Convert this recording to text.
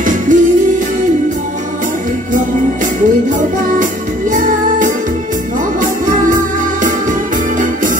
戀愛狂，回頭吧，因我害怕。